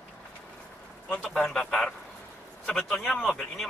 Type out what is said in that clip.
Untuk bahan bakar, sebetulnya mobil ini